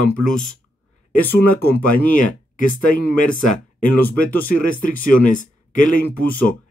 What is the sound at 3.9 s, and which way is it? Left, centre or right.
Speech, centre.